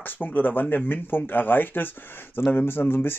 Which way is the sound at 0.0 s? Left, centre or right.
Left.